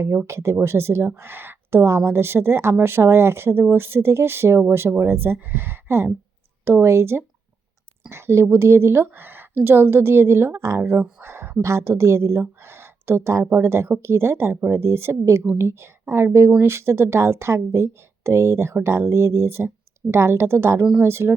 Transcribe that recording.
আগেও খেতে বসেছিল। তো আমাদের সাথে আমরা সবাই একসাথে বসছি থেকে সেও বসে পড়েছে। হ্যাঁ, তো এই যে লেবু দিয়ে দিল, জল তো দিয়ে দিল, আর ভাতও দিয়ে দিল। তো তারপরে দেখো কী দেয়, তারপরে দিয়েছে বেগুনি। আর বেগুনির সাথে তো ডাল থাকবেই। তো এই দেখো ডাল দিয়ে দিয়েছে। ডালটা তো দারুণ হয়েছিল।